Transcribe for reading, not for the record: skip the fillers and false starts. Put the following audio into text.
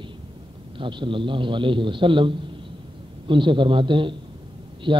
आप सल्लल्लाहु अलैहि वसल्लम उनसे फरमाते हैं, या।